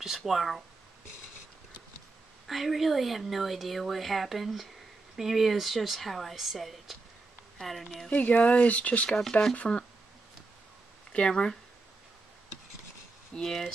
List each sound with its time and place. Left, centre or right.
0.2 s speech: centre
2.4 s speech: centre
8.1 s speech: left
9.6 s speech: left
11.1 s speech: left
13.3 s speech: centre